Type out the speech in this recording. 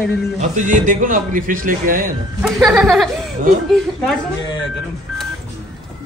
हाँ तो ये देखो ना, आपके लिए फिश लेके आए हैं ना।